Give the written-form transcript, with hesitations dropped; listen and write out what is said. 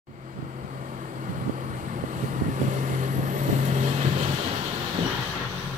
(no speech)